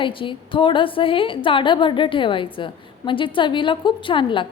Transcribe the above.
थोडंसं हे जाडं भरडं ठेवायचं, म्हणजे चवीला खूप छान लागतं.